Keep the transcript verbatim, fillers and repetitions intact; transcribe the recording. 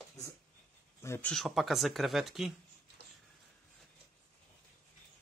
Z, przyszła paka ze krewetki.